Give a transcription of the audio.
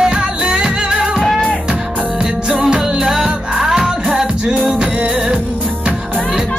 I live. A little more love I'll have to give. A little.